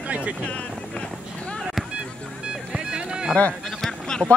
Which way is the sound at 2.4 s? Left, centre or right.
Right.